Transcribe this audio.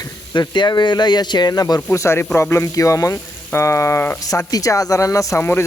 तर त्यावेळेला या शेळ्यांना भरपूर सारे प्रॉब्लेम किंवा मग साथीच्या आजारांना सामोरे.